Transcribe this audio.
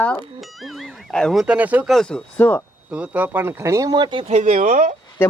હું તને શું કહું છું? શું? તું તો પણ ઘણી મોટી થઈ ગઈ હો. તે.